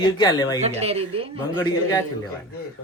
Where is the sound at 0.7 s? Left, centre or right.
Centre.